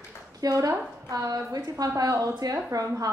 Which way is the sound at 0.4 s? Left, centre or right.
Right.